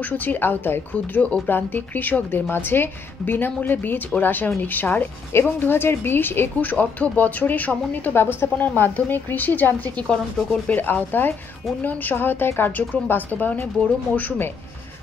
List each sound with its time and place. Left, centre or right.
0.0 s a woman's voice: left
0.9 s speech: left
1.5 s a woman's voice: left
2.4 s a woman's voice: left
5.3 s a woman's voice: left
6.6 s a woman's voice: left
8.2 s a woman's voice: left
8.6 s a woman's voice: left
9.9 s speech: centre
10.7 s a woman's voice: left